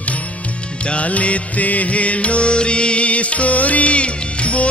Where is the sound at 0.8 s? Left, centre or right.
Left.